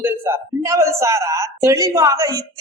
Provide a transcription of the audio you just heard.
முதல் சாரார். இரண்டாவது சாரார் தெளிவாக.